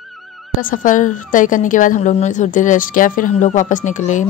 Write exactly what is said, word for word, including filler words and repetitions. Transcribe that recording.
का सफ़र तय करने के बाद हम लोग ने थोड़ी देर रेस्ट किया, फिर हम लोग वापस निकले।